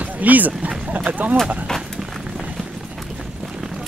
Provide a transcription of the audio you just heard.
Please, attends-moi.